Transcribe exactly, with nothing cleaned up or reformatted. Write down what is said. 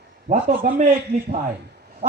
વાતો ગમે એટલી થાય.